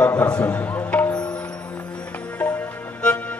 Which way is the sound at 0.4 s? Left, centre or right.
Left.